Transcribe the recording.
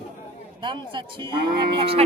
দাম চাচ্ছি 1,60,000।